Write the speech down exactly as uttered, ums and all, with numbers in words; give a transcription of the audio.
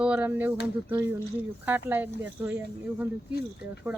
તોરણ ને એવું બધું ધોયું ને બીજું ખાટલા એક બે ધોયા ને એવું બધું કર્યું. તો થોડા.